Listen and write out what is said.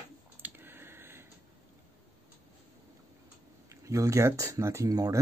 You'll get nothing more than